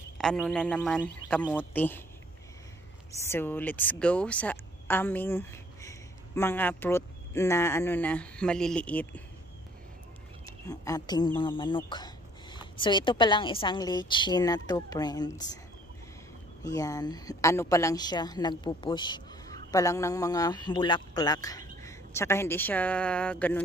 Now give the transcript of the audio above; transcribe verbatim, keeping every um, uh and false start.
Ano na naman, kamote. So let's go sa aming mga fruit na ano na maliliit. Ang ating mga manok. So ito pa lang isang lychee na to, friends. Ayan. Ano pa lang siya, nagpupush pa lang ng mga bulaklak. Tsaka hindi siya ganun.